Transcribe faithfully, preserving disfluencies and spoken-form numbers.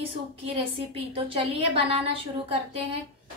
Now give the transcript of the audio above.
Soup की recipe. तो चलिए बनाना शुरू करते हैं।